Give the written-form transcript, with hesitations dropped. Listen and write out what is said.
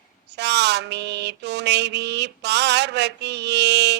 சாமி துணைவி பார்வதியே.